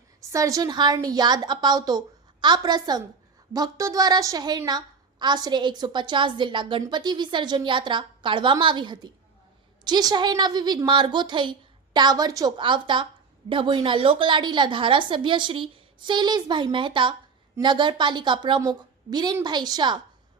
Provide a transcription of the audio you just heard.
સર્જનહારની યાદ અપાવતો આ પ્રસંગ ભક્તો દ્વારા શહેરના આશરે 150 જેટલા ગણપતિ વિસર્જન યાત્રા કાઢવામાં આવી હતી, જે શહેરના વિવિધ માર્ગો થઈ ટાવર ચોક આવતા ડભોઈના લોકલાડીલા ધારાસભ્ય શ્રી શૈલેષભાઈ મહેતા, નગરપાલિકા પ્રમુખ બિરેનભાઈ શાહ.